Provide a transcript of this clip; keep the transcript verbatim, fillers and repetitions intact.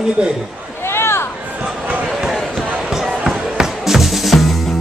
You, baby. Yeah.